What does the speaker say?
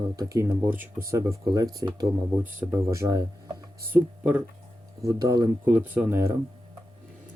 Такий наборчик у себе в колекції, то, мабуть, себе вважає супер вдалим колекціонером.